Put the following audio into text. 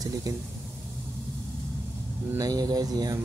लेकिन नहीं है गाइस। ये हम।